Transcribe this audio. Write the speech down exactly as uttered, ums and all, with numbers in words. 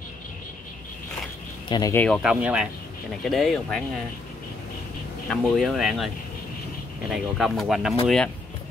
Cây này cây gò công nha các bạn. Cây này cái đế khoảng năm mươi đó các bạn ơi. Cây này gò công mà hoành năm mươi á.